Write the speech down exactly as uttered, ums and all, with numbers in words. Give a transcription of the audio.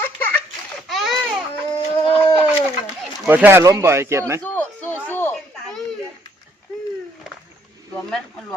พอแช่ล้มบ่อยเจ็บไหม สู้สู้สู้ รวมไหมมันรวม